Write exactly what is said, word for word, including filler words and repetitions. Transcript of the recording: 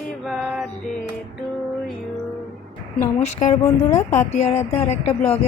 Birthday to you. নমস্কার বন্ধুরা, পাপি আরাধ্যা আর একটা ব্লগে।